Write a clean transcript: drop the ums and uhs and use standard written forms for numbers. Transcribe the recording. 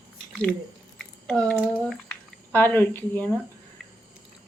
പാലൊഴിക്കുകയാണ്.